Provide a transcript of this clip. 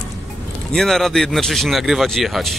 Nie da rady jednocześnie nagrywać i jechać.